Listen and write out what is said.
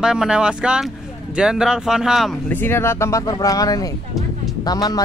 Menewaskan Jenderal Van Ham. Di sini adalah tempat peperangan ini. Taman.